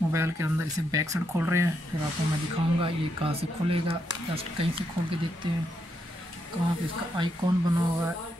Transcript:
Mobile के अंदर इसे बैक साइड खोल रहे हैं, फिर आपको मैं दिखाऊंगा ये कहाँ से खुलेगा। जस्ट कहीं से खोल के देखते हैं कहाँ पे इसका आइकॉन बना हुआ है।